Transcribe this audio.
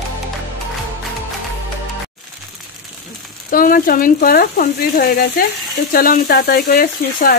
তো আমার চাউমিন করা কমপ্লিট হয়ে গেছে। তো চলো আমি তাড়াতাড়ি করে শসা।